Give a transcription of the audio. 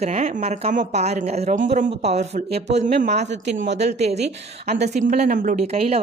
மறக்காமல் பாருங்கள். அது ரொம்ப ரொம்ப பவர்ஃபுல். எப்போதுமே மாதத்தின் முதல் தேதி அந்த சிம்பிளை நம்மளுடைய கையில்.